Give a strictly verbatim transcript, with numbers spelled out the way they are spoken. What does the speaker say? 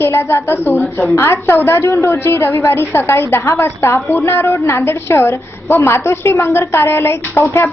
केला जात असून आज चौदा जून रोजी रविवारी सकाळी दहा वाजता पूर्णा रोड, नांदेड शहर व मातोश्री मंगल कार्यालय, कवठ्या.